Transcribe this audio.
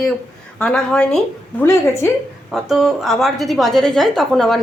আনা হয়নি, ভুলে গেছি। অত আবার যদি বাজারে যাই তখন আবার।